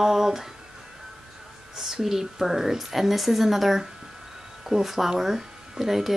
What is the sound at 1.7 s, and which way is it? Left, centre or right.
A woman's voice, centre.